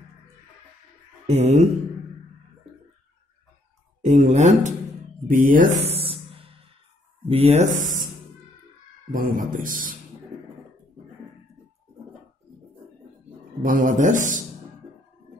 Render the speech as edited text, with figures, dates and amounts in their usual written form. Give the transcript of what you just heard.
In England vs Bangladesh.